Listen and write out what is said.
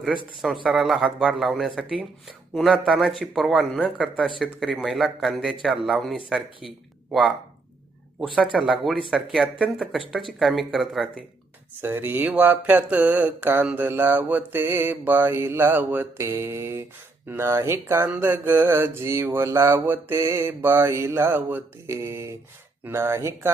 गृहस्थ संसाराला हातभार लावण्यासाठी उन्हातानाची पर्वा न करता शेतकरी महिला कांद्याच्या लावणीसारखी वा ऊसाच्या लागवडीसारखी अत्यंत कष्टाची कामे करत राहते. सरी वाफ्यात कांद लावते बाई लावते, नाही कांद ग जीव लावते बाई लावते, नाही.